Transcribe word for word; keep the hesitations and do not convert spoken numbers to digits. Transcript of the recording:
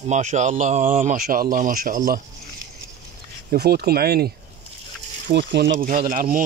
ما شاء الله ما شاء الله ما شاء الله. يفوتكم عيني، يفوتكم النبق هذا العرموط.